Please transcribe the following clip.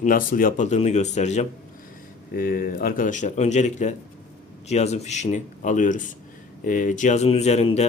Nasıl yapıldığını göstereceğim. Arkadaşlar, öncelikle cihazın fişini alıyoruz. Cihazın üzerinde